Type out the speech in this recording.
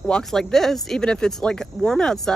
Walks like this, even if it's like warm outside.